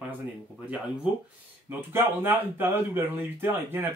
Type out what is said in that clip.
Premières années, donc on peut dire à nouveau. Mais en tout cas, on a une période où la journée de 8 heures est bien.